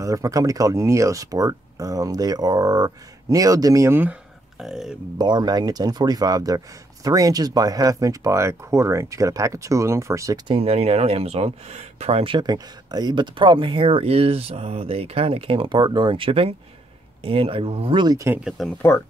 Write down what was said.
They're from a company called Neosport. They are neodymium bar magnets, N45. They're 3 inches by half inch by a quarter inch. You got a pack of two of them for $16.99 on Amazon, Prime shipping. But the problem here is they kind of came apart during shipping, and I really can't get them apart.